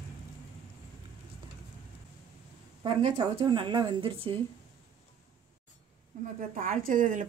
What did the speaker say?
பாருங்கள், சவுச்சவ் நல்லா வெந்துருச்சு. நம்ம இப்போ தாளிச்சது இதில்.